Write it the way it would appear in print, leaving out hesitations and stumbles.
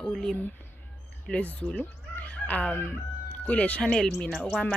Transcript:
Ulimi lwesiZulu. Kule channel mina.